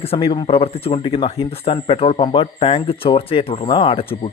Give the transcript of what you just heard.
സമീപം പ്രവർത്തിച്ചുകൊണ്ടിരിക്കുന്ന Hindustan petrol pump tank ചോർച്ചയെ തുടർന്ന് അടച്ചുപൂട്ടി.